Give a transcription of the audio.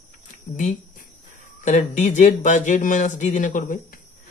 B, তাহলে d z by z minus d দিনে করবে।